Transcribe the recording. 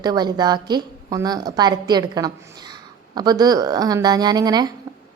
വലുതാക്കി ഒന്ന് പരത്തിയെടുക്കണം. അപ്പോൾ ഇത് എന്താ ഞാനിങ്ങനെ